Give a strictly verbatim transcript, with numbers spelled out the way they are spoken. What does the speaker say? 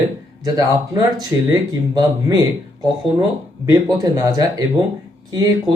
যাতে আপনার ছেলে কিংবা মেয়ে কখনো বেপথে না যায় এবং কে।